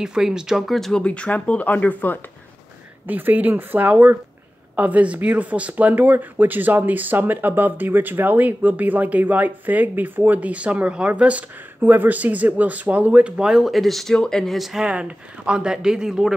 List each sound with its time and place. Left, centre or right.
0.0 s speech: centre
0.7 s speech: centre
1.0 s speech: left
3.1 s speech: right
11.8 s speech: right
13.5 s speech: centre
14.1 s speech: centre
14.8 s speech: right